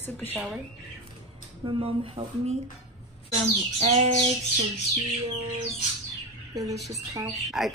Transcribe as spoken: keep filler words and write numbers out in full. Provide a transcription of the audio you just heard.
Took a shower. My mom helped me. Scrambled eggs, tortillas, delicious coffee. I